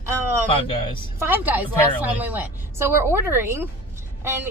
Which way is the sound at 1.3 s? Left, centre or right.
Centre.